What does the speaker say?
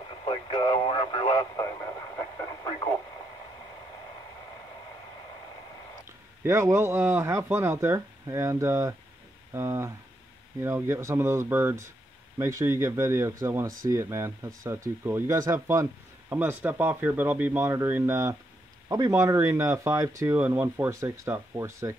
Just like when we were up here last time, man. It's pretty cool. Yeah, well, have fun out there, and you know, get some of those birds. Make sure you get video because I want to see it, man. That's too cool. You guys have fun. I'm gonna step off here, but I'll be monitoring. 52 and 146.46.